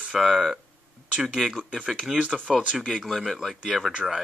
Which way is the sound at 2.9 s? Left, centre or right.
Centre.